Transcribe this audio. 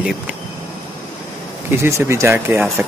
Lift, किसी से भी जाके आ सकते।